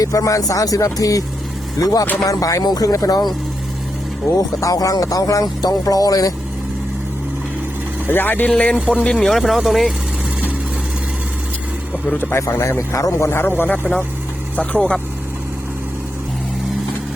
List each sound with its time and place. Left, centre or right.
0.0 s speech: left
1.8 s speech: left
2.2 s speech: left
4.4 s speech: left
8.0 s speech: left
8.4 s speech: centre
9.1 s speech: centre
12.1 s speech: left
12.4 s speech: left
13.1 s speech: left
14.5 s speech: left
14.8 s speech: centre